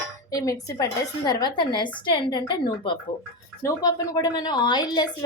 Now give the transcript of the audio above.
ఈ మిక్సీ పట్టేసిన తర్వాత నెక్స్ట్ ఏంటంటే నువ్వుపప్పును కూడా మనం ఆయిల్ లెస్.